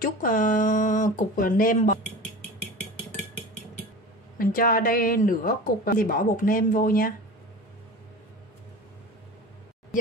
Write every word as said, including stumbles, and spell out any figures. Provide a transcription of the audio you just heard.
Chút uh, cục nêm bò. Mình cho đây nửa cục thì bỏ bột nêm vô nha.